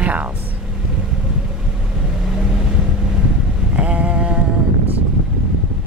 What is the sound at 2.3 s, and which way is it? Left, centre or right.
Vehicle, centre.